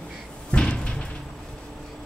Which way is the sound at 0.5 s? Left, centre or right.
Centre.